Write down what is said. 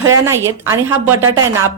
नाहीयेत. आणि हा बटाटा आहे ना.